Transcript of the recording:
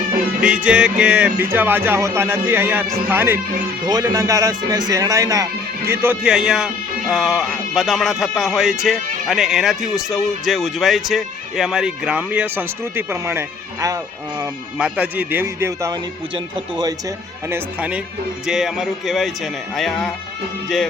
DJ કે બીજા વાજા હોતા નથી. અહીંયા સ્થાનિક ઢોલ, નગારા અને શરણાઈના ગીતોથી અહીંયા વધામણા થતા હોય છે અને એનાથી ઉત્સવ જે ઉજવાય છે એ અમારી ગ્રામ્ય સંસ્કૃતિ પ્રમાણે આ માતાજી, દેવી દેવતાઓની પૂજન થતું હોય છે. અને સ્થાનિક જે અમારું કહેવાય છે ને, અહીંયા જે.